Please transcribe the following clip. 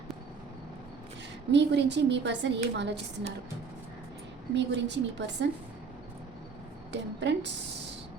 మీ గురించి మీ పర్సన్ ఏం ఆలోచిస్తున్నారు? మీ గురించి మీ పర్సన్. టెంపరెన్స్.